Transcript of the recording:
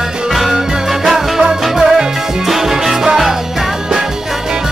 Gotta find the words to inspire.